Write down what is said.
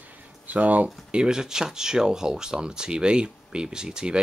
So he was a chat show host on the TV, BBC TV.